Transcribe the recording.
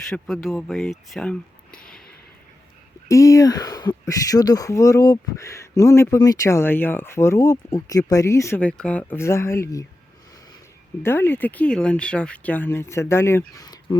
Подобається. І щодо хвороб, ну, не помічала я хвороб у кипарисовика взагалі. Далі такий ландшафт тягнеться. Далі.